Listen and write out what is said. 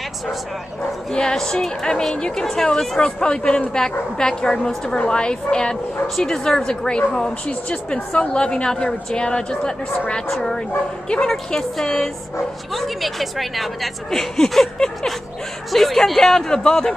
Exercise. Yeah, I mean, you can tell this girl's probably been in the backyard most of her life, and she deserves a great home. She's just been so loving out here with Jana, just letting her scratch her and giving her kisses. She won't give me a kiss right now, but that's okay. Please come down to the Baldwin.